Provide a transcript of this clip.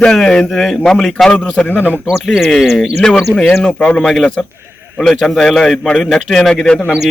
ಅಂದರೆ ಮಾಮೂಲಿ ಕಾಳು ಉದುರಿಸೋದ್ರಿಂದ ನಮಗೆ ಟೋಟ್ಲಿ ಇಲ್ಲಿವರೆಗೂ ಏನು ಪ್ರಾಬ್ಲಮ್ ಆಗಿಲ್ಲ ಸರ್. ಒಳ್ಳೆ ಚಂದ ಎಲ್ಲ ಇದು ಮಾಡಿದ್ವಿ. ನೆಕ್ಸ್ಟ್ ಏನಾಗಿದೆ ಅಂದರೆ ನಮಗೆ.